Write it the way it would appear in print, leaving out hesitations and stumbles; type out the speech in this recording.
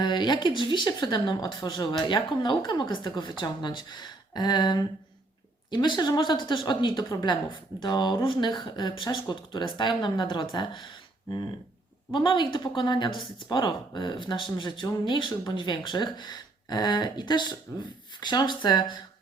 Jakie drzwi się przede mną otworzyły? Jaką naukę mogę z tego wyciągnąć? I myślę, że można to też odnieść do problemów, do różnych przeszkód, które stają nam na drodze, bo mamy ich do pokonania dosyć sporo w naszym życiu, mniejszych bądź większych. I też w książce,